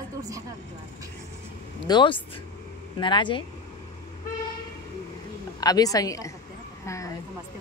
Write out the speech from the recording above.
दोस्त नाराज है अभी संग। हाँ।